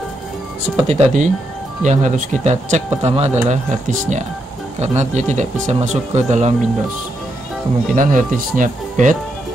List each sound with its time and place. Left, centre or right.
0.8 s speech: right
7.9 s speech: right